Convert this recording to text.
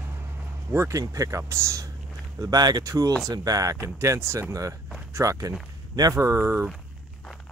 Working pickups, with a bag of tools in back and dents in the truck, and never